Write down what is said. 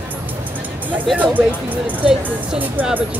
I can't wait for you to taste this chili crab, but you